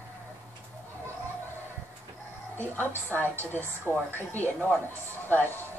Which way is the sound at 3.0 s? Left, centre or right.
Left.